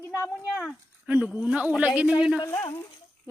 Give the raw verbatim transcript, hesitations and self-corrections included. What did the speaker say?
Ginamo niya. Ano guna oh, lagi ninyo na. Pa lang.